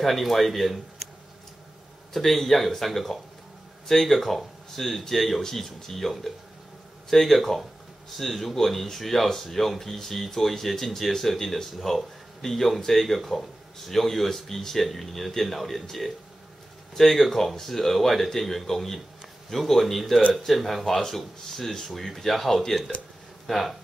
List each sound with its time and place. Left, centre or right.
0.0 s speech: centre
2.2 s speech: centre